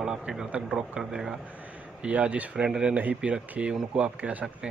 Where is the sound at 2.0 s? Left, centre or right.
Right.